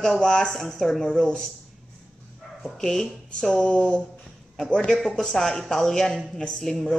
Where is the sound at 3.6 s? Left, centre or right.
Left.